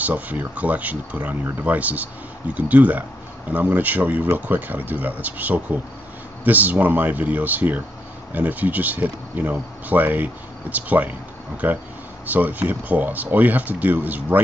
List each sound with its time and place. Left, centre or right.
0.0 s speech: centre